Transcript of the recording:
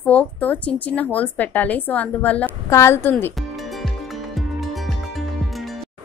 ఫోక్తో చిన్న చిన్న హోల్స్ పెట్టాలి, సో అందువల్ల కాలుతుంది.